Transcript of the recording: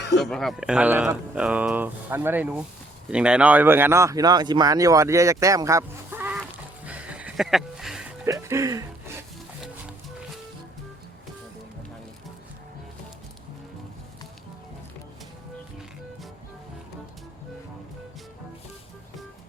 จบแล้วครับ เออ พันแล้วครับ เออ พันมาได้หนู เป็นยังไงเนาะไปเบิ่งกันเนาะพี่น้องสิหมานอยู่บ่เยอะจากแต้มครับ